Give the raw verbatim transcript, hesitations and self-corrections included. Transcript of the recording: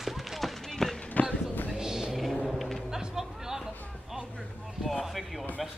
Knows all this shit. That's one thing I love. Our group. Well, I think you're messing.